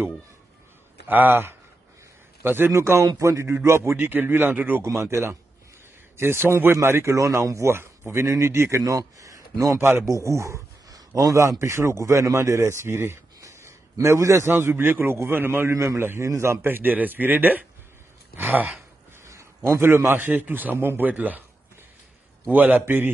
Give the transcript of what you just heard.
Ah, parce que nous, quand on pointe du doigt pour dire que l'huile est en train d'augmenter là, c'est son vrai mari que l'on envoie pour venir nous dire que non, nous on parle beaucoup. On va empêcher le gouvernement de respirer. Mais vous êtes sans oublier que le gouvernement lui-même, là, il nous empêche de respirer. Ah, on fait le marché tous à Mont-Bouët là, ou à la Péri.